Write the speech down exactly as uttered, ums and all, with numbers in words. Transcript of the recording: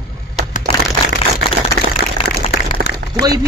कोई भी।